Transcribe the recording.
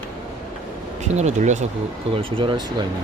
핀으로 눌려서 그걸 조절할 수가 있는.